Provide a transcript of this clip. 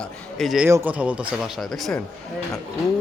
এই যে এও কথা বলতেছে বাসায়, দেখছেন? আর।